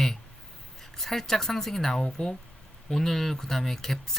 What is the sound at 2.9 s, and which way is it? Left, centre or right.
Speech, centre.